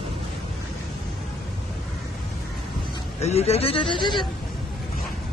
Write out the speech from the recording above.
এই।